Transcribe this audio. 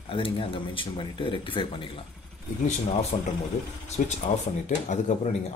அதை நீங்கள் அங்கே மென்ஷன் பண்ணிவிட்டு ரெக்டிஃபை பண்ணிக்கலாம். இக்னிஷன் ஆஃப் பண்ணுற போது சுவிட்ச் ஆஃப் பண்ணிவிட்டு அதுக்கப்புறம் நீங்கள்